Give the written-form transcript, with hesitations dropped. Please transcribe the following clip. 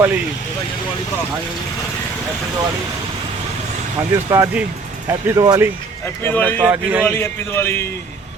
دیوالی۔ ہاں جی، ہیپی دیوالی۔ ہاں جی استاد جی، happy Diwali. Happy Diwali, happy Diwali, happy Diwali.